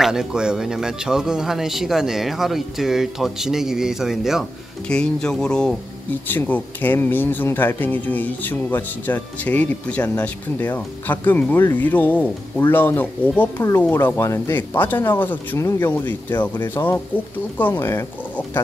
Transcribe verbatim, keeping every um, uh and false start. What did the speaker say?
않을 거예요. 왜냐면 적응하는 시간을 하루 이틀 더 지내기 위해서인데요. 개인적으로 이 친구 갯민숭 달팽이 중에 이 친구가 진짜 제일 이쁘지 않나 싶은데요. 가끔 물 위로 올라오는 오버플로우라고 하는데 빠져나가서 죽는 경우도 있대요. 그래서 꼭 뚜껑을 꼭 닫.